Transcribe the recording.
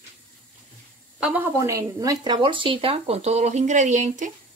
Vamos a poner nuestra bolsita con todos los ingredientes.